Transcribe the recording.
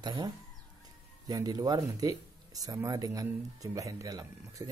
Yang di luar nanti sama dengan jumlah yang di dalam. Maksudnya.